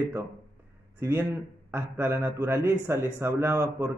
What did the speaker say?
Si bien hasta la naturaleza les hablaba.